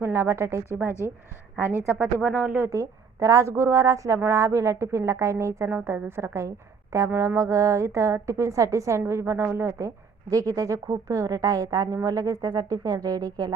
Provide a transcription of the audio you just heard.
टिफिनला बटाट्याची भाजी आणि चपाती बनवली होती. तर आज गुरुवार असल्यामुळं आभीला टिफिनला काही न्यायचं नव्हतं दुसरं काही, त्यामुळं मग इथं टिफिनसाठी सँडविच बनवले होते, जे की त्याचे खूप फेवरेट आहेत. आणि मग लगेच त्याचा टिफिन रेडी केला.